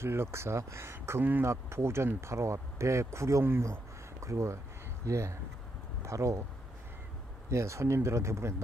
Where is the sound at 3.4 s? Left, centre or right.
Right.